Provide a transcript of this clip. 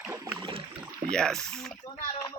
Yes.